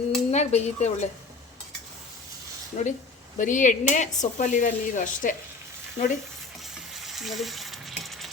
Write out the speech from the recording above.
ಚೆನ್ನಾಗಿ ಬೇಯುತ್ತೆ ಒಳ್ಳೆ. ನೋಡಿ, ಬರೀ ಎಣ್ಣೆ, ಸೊಪ್ಪಲ್ಲಿರೋ ನೀರು ಅಷ್ಟೇ. ನೋಡಿ ನೋಡಿ.